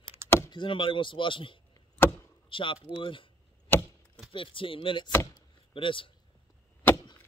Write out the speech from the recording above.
Because nobody wants to watch me chop wood for 15 minutes. But it's.